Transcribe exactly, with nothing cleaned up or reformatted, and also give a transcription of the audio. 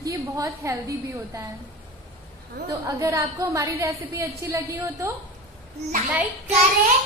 ये बहुत हेल्दी भी होता है। तो अगर आपको हमारी रेसिपी अच्छी लगी हो तो लाइक करें।